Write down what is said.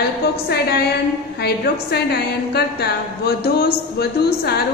Alkoxide ion hydroxide ion કરતાં વધુ સારું.